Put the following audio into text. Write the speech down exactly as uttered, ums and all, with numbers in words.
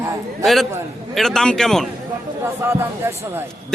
তো এটা এটার দাম কেমন? এটা চা দাম দেড়শো ভাই।